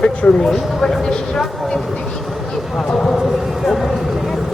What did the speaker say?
Picture me. Коштувати нещасних 200 або 300 гривень.